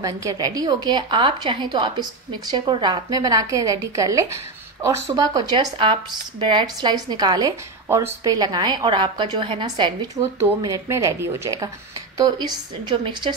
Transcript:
बन के रेडी हो गया है। आप चाहें तो आप इस मिक्सचर को रात में बना के रेडी कर लें और सुबह को जस्ट आप ब्रेड स्लाइस निकालें और उस पर लगाएं और आपका जो है ना सैंडविच वो 2 मिनट में रेडी हो जाएगा। तो इस जो मिक्सचर।